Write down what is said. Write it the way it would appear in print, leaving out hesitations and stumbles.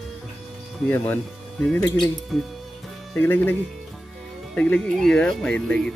Iya, Mon. Ini lagi. Lagi. Lagi. Iya, main lagi.